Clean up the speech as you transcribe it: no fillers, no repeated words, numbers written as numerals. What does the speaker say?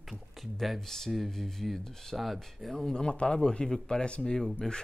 Que deve ser vivido, sabe? É uma palavra horrível que parece meio.